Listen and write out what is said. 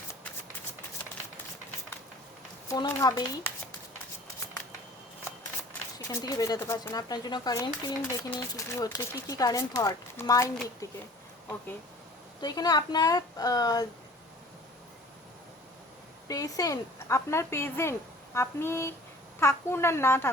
কোনোভাবেই সেখান থেকে বেরোতে পারছে না। আপনার জন্য কারেন্ট ফিলিং দেখে নিয়ে কী কী হচ্ছে, কী কী current thought mind দিক থেকে। ওকে, তো এখানে আপনার প্রেজেন্ট আপনি থাকুন আর না থাকুন।